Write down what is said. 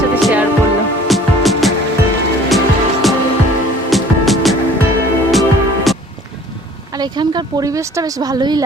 সাথে শেয়ার করলাম। আর এখানকার পরিবেশটা বেশ ভালোই।